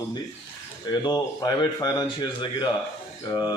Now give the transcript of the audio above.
ఉంది. ఏదో private financiers దగ్గర.